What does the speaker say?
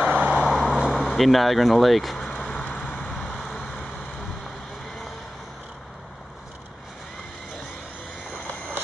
In Niagara-on-the-Lake.